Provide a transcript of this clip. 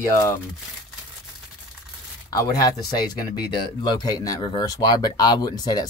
I would have to say it's going to be the locating that reverse wire, but I wouldn't say that's